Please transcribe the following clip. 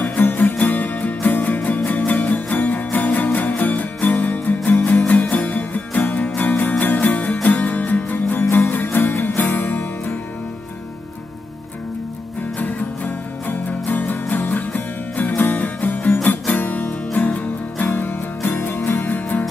(no speech)